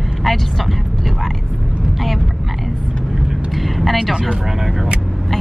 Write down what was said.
I just don't have blue eyes. I have brown eyes. And I don't have You're a brown-eyed girl. I